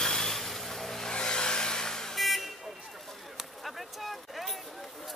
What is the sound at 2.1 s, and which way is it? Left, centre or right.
Vehicle, centre.